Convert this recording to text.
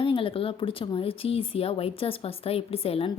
குழந்தைங்களுக்கெல்லாம் பிடிச்ச மாதிரி சீஸியாக white sauce pasta எப்படி செய்யலாம்னு.